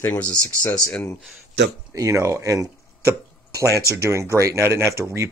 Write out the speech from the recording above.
Was a success, and the plants are doing great, and I didn't have to